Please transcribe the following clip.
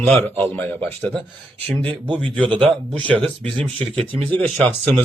Almaya başladı. Şimdi bu videoda da bu şahıs bizim şirketimizi ve şahsımızı